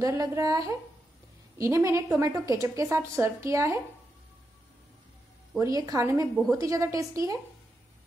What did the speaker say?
लग रहा है। इन्हें मैंने टोमेटो केचप के साथ सर्व किया है और ये खाने में बहुत ही ज़्यादा टेस्टी है।